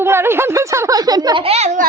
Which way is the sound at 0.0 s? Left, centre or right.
Right.